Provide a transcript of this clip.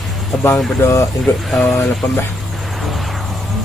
Abang daripada Android 18.